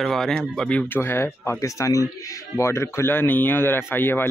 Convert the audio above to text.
करवा रहे हैं। अभी जो है पाकिस्तानी बॉर्डर खुला नहीं है, उधर FIA वाले।